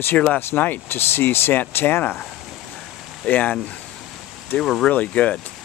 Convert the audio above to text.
Was here last night to see Santana, and they were really good.